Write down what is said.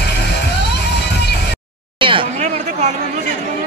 బొమ్మలే పడితే కాళ్ళు బొమ్మలు చేతులు బొమ్మలు.